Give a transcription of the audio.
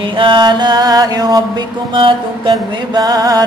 آلاء ربكما تكذبان؟